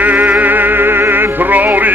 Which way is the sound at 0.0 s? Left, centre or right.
Right.